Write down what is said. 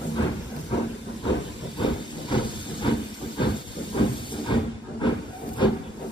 (no speech)